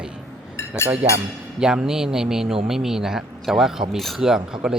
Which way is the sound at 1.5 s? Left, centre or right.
Centre.